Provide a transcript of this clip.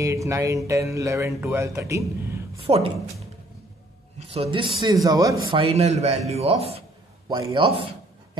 8, 9, 10, 11, 12, 13, 14. So this is our final value of y of.